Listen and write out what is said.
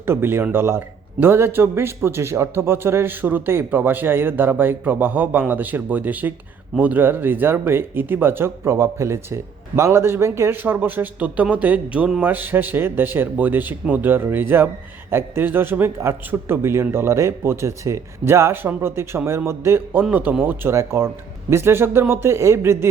Billion dollar. 2024-25 অর্থবছরের শুরুতেই প্রবাসী আয়ের ধারাবাহিক প্রবাহ বাংলাদেশের বৈদেশিক মুদ্রার রিজার্ভে ইতিবাচক প্রভাব ফেলেছে। বাংলাদেশ ব্যাংকের সর্বশেষ তথ্যমতে, জুন মাস শেষে দেশের বৈদেশিক মুদ্রার রিজার্ভ 31.68 বিলিয়ন ডলারে পৌঁছেছে, যা সাম্প্রতিক সময়ের মধ্যে অন্যতম উচ্চ রেকর্ড। বিশ্লেষকদের মতে, এই বৃদ্ধি